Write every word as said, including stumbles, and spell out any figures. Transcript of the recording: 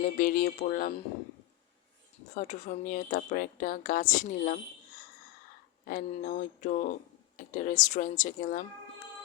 বেরিয়ে পড়লাম photo form নিয়ে। তারপর একটা গাছ নিলাম অ্যান্ড একটু একটা রেস্টুরেন্টে গেলাম।